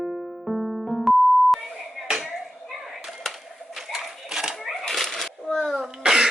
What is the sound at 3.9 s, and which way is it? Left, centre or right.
Typewriter, centre.